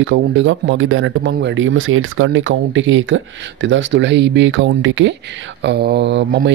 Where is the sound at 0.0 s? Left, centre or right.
Right.